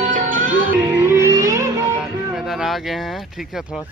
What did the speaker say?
गांधी मैदान आ गए हैं, ठीक है। थोड़ा।